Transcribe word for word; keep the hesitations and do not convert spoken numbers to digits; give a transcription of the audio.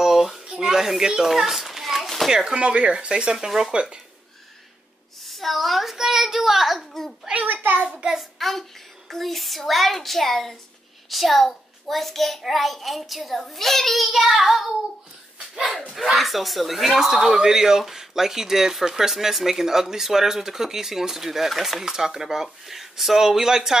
We let him get those. Here, come over here. Say something real quick. So I was gonna do a ugly party with that because I'm ugly sweater challenge. So let's get right into the video. He's so silly. He wants to do a video like he did for Christmas, making the ugly sweaters with the cookies. He wants to do that. That's what he's talking about. So we like Ty.